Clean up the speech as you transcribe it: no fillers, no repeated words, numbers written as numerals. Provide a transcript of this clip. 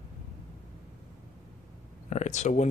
Alright, so when